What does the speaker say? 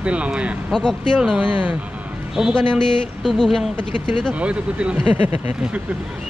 Kutil namanya. Oh, koktil namanya. Oh, bukan yang di tubuh yang kecil-kecil itu? Oh, itu kutil namanya.